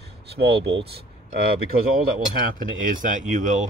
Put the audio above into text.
Small bolts, because all that will happen is that you will